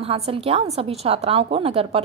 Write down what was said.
हासिल किया, उन सभी छात्राओं को नगर।